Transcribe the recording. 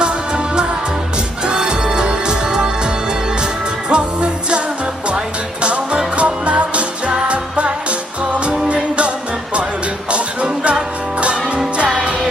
ผมนั้นเจอมาบ่อยที่เขามาคบแล้วก็จากไป ผมยังโดนมาบ่อยเรื่องอกเรื่องรักคนใจ